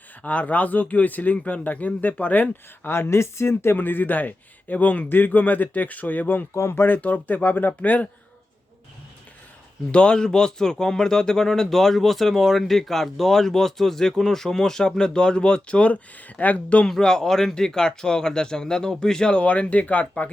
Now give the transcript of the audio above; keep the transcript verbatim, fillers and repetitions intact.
আর রাজকীয় সিলিং ফ্যানটা কিনতে পারেন আর নিশ্চিন্তে এবং নির্দ্বিধায় এবং দীর্ঘমেয়াদী টেকসই, এবং কোম্পানির তরফ থেকে পাবেন আপনার দশ বছর, কোম্পানির তরফ থেকে পাবেন মানে দশ বছরের ওয়ারেন্টি কার্ড, দশ বছর যে কোনো সমস্যা আপনার দশ বছর একদম ওয়ারেন্টি কার্ড সহকারে, official warranty card.